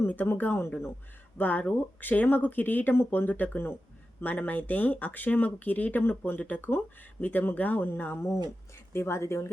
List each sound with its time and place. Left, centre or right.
0.0 s speech: left
8.9 s speech: left